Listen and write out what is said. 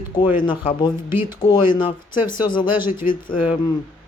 Біткоїнах або в біткоїнах. Це все залежить від.